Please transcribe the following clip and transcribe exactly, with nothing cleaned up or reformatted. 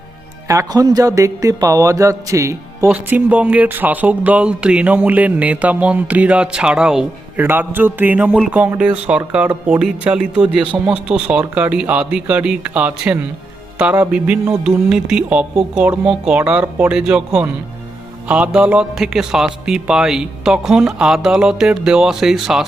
এখন যা দেখতে পাওয়া যাচ্ছে, পশ্চিমবঙ্গের শাসক দল তৃণমূলের নেতা মন্ত্রীরা ছাড়াও রাজ্য তৃণমূল কংগ্রেস সরকার পরিচালিত যে সমস্ত সরকারি আধিকারিক আছেন, তারা বিভিন্ন দুর্নীতি অপকর্ম করার পরে যখন আদালত থেকে শাস্তি পায়, তখন আদালতের দেওয়া সেই শাস্তি।